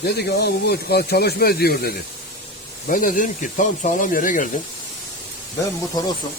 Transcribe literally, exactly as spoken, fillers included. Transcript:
Dedi ki abi bu çalışmaz diyor dedi. Ben de dedim ki tam sağlam yere geldim. Ben bu Toros'un.